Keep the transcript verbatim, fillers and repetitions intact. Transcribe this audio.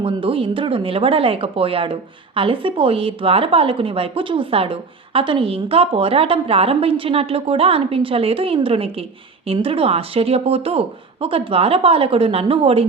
ముందు ఇంద్రుడు నిలబడలేకపోయాడు. అలసిపోయి ద్వారపాలకుని వైపు చూశాడు. అతను ఇంకా పోరాటం ప్రారంభించినట్లు కూడా అనిపించలేదు ఇంద్రునికి. ఇంద్రుడు ఆశ్చర్యపోతూ, ఒక ద్వారపాలకుడు నన్ను ఓడించాడు.